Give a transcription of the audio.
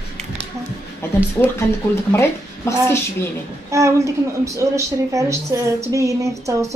هذا مسؤول قال لك ولدك مريض ما خصكيش تبينيه. ولدك مسؤولة الشريفة، علاش تبينيه في التواصل؟